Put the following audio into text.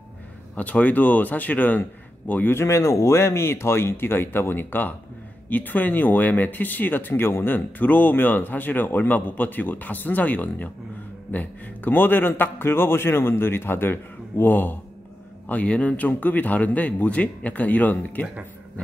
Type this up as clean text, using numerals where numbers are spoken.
아, 저희도 사실은 뭐 요즘에는 OM이 더 인기가 있다 보니까 E20 OM의 TC 같은 경우는 들어오면 사실은 얼마 못 버티고 다 순삭이거든요. 네, 그 모델은 딱 긁어보시는 분들이 다들 와, 아, 얘는 좀 급이 다른데 뭐지? 약간 이런 느낌? 네.